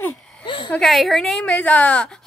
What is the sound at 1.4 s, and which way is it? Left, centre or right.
Speech, left.